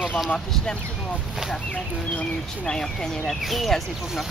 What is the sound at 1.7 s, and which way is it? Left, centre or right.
Speech, left.